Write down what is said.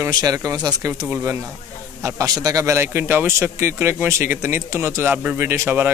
Share করবেন, subscribe করতে ভুলবেন না। আর পাশে থাকা বেল আইকনটা অবশ্যই ক্লিক করে রাখবেন, সেক্ষেত্রে নিত্য নতুন আপডেট ভিডিও সবার।